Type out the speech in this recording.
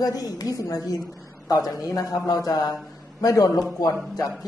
พื่อที่อีก 20 นาทีต่อจากนี้นะครับ เราจะไม่โดนรบกวนจาก